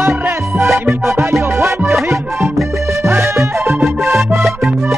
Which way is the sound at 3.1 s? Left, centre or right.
Right.